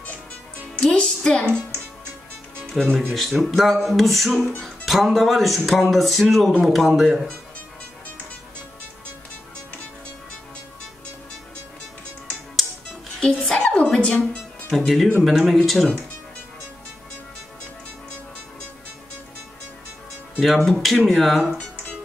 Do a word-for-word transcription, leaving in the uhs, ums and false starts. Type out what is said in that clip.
Geçtim. Ben de geçtim. Da bu şu panda var ya, şu panda, sinir oldum o pandaya. Geçsene babacığım. Ha, geliyorum ben, hemen geçerim. Ya bu kim ya?